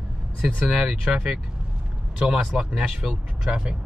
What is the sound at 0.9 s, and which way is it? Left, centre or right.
Speech, centre.